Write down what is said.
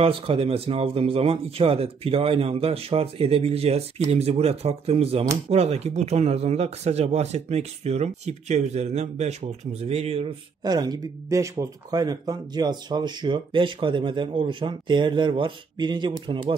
Şarj kademesini aldığımız zaman 2 adet pili aynı anda şarj edebileceğiz. Pilimizi buraya taktığımız zaman buradaki butonlardan da kısaca bahsetmek istiyorum. Tip C üzerinden 5 voltumuzu veriyoruz. Herhangi bir 5 volt kaynaktan cihaz çalışıyor. 5 kademeden oluşan değerler var. Birinci butona